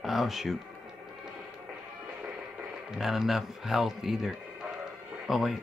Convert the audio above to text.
Oh, shoot. Not enough health either. Oh, wait.